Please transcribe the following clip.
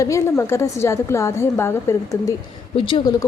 సమయంలో మకర రాశి జాతకుల ఆదాయం బాగా పెరుగుతుంది. ఉద్యోగులకు